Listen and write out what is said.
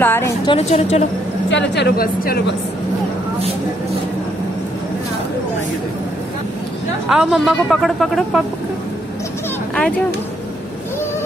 आ रहे हैं, चलो चलो चलो चलो चलो बस, चलो बस। आओ मम्मा को पकड़ो पकड़ो पकड़ो, आ जाओ।